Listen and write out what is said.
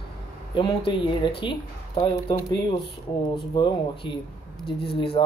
Eu montei ele aqui, tá? Eu tampei os vão aqui de deslizar.